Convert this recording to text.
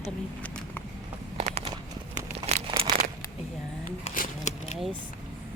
Kami. Ayan. Ayan guys.